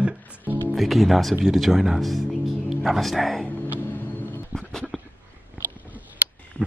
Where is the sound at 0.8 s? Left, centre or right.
Centre.